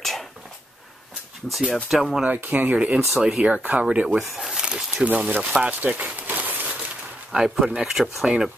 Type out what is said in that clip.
You can see I've done what I can here to insulate here. I covered it with this 2mm plastic. I put an extra plane of